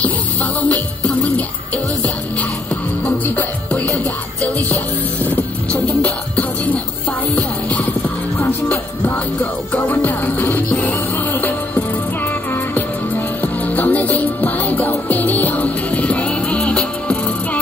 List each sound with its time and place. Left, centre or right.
0.6 s music: centre
3.1 s music: centre
13.4 s music: left